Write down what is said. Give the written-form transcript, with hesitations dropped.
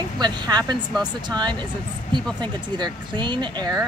What happens most of the time is people think it's either clean air.